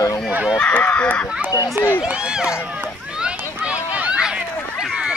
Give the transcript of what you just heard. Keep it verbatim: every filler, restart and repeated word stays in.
I almost lost that play at the same time.